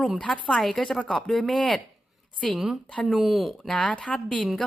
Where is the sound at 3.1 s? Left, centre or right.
Centre.